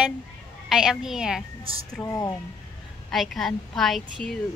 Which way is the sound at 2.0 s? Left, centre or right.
Centre.